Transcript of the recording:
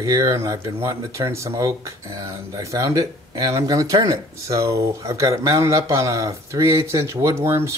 Here, and I've been wanting to turn some oak, and I found it, and I'm going to turn it. So I've got it mounted up on a 3/8 inch woodworm.